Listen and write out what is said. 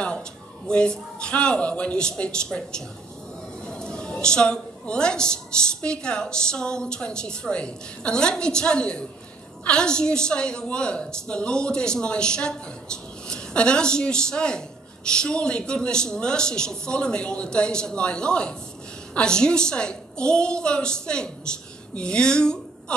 Out with power when you speak Scripture. So let's speak out Psalm 23. And let me tell you, as you say the words, the Lord is my shepherd, and as you say, surely goodness and mercy shall follow me all the days of my life, as you say all those things, you